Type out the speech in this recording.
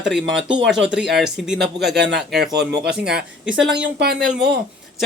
Mga 2 hours o 3 hours, hindi na po gagana ang aircon mo kasi nga, isa lang yung panel mo.